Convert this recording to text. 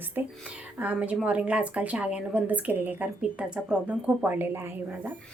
असते. म्हणजे मॉर्निंगला आजकाल चहा घेणं बंदच केलेलं आहे, कारण पित्ताचा प्रॉब्लेम खूप वाढलेला आहे माझा.